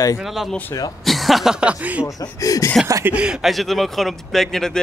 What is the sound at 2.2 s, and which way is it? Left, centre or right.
Speech, left.